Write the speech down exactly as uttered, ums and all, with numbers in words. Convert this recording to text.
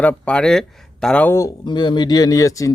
পারে তারাও মিডিয়া নিয়ে।